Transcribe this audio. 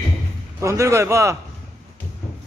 또 흔들고 해봐.